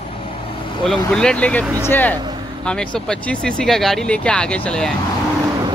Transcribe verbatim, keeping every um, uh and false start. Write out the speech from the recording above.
वो लोग बुलेट लेके पीछे है, हम एक सौ पच्चीस सीसी का गाड़ी लेके आगे चले आए।